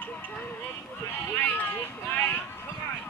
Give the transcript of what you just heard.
Come on.